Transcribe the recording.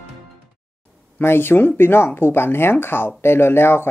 မႂ်ႇသုင်ပီႈၼွင်ႉၽူႈပၼ်ႁႅင်းၶၢဝ်ႇတႆးလွတ်ႈလႅဝ်း။